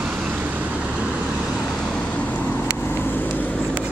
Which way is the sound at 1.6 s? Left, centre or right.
Centre.